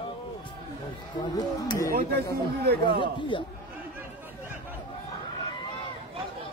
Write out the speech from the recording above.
Montez sur lui, les gars.